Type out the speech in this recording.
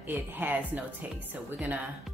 It has no taste. So we're gonna